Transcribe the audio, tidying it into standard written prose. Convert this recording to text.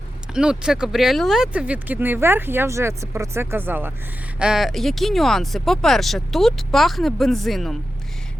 Ну, це кабріолет, відкидний верх, я вже про це казала. Які нюанси? По-перше, тут пахне бензином.